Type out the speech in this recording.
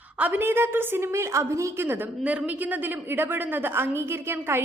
അഭിനേതാക്കൾ സിനിമയിൽ അഭിനയിക്കുന്നതും നിർമ്മിക്കുന്നതിലും ഇടപെടുന്നത് അംഗീകരിക്കാൻ.